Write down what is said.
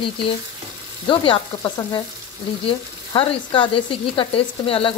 लीजिए, जो भी आपको पसंद है लीजिए। हर इसका देसी घी का टेस्ट में अलग।